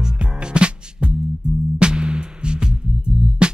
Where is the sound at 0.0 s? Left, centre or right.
Right.